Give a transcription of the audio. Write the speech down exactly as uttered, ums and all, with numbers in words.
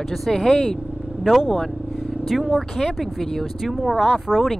Just say, hey, no one, do more camping videos, do more off-roading.